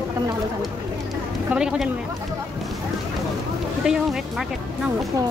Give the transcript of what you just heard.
Ito muna ako dun sa ano. Babalik ako dyan mamaya. Ito yung wet market ng Mokpo.